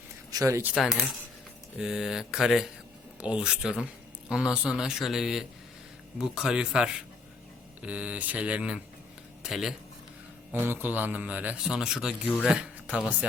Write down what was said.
Şöyle iki tane kare oluşturdum. Ondan sonra şöyle bir bu kalorifer şeylerinin teli. Onu kullandım böyle. Sonra şurada gübre tavası.